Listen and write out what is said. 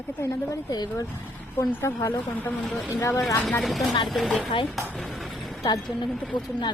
তো এনাদের বাড়িতে এবার কোনটা ভালো কোনটা মন্দ, এরা আবার রান্নার ভিতর নারকেল দিয়ে খায়, তার জন্য কিন্তু প্রচুর।